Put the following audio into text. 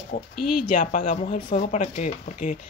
Y ya apagamos el fuego porque